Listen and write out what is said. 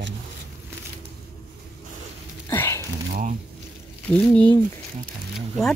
Ngon. Dĩ nhiên. Quá.